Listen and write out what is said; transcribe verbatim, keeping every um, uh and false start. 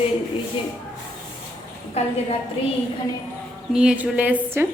এই যে কালকে রাত্রেই এইখানে নিয়ে চলে এসছে।